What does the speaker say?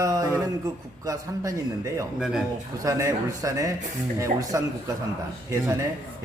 그 국가 산단이 있는데요. 네네. 부산에, 울산에 울산 국가산단, 대산에.